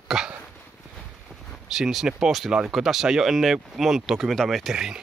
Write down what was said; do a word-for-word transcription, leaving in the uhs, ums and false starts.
Sinne, sinne postilaatikkoon. Tässä ei ole ennen monta kymmentä metriä.